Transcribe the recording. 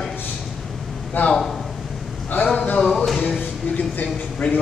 Now, I don't know if you can think radio.